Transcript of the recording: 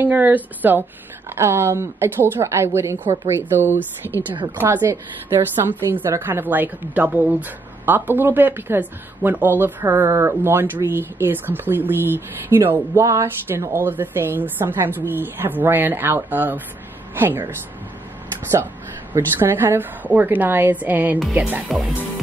Hangers. So I told her I would incorporate those into her closet. There are some things that are kind of like doubled up a little bit because when all of her laundry is completely, you know, washed and all of the things, sometimes we have ran out of hangers. So we're just going to kind of organize and get that going.